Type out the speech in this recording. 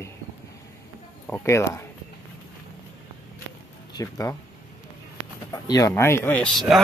Oke lah. Sip toh. Ya naik wes.